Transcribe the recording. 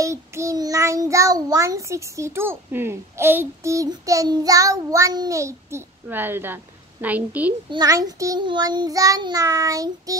18 9 are 162. 18 10 are 180. Well done. 19? 19 1 are 19.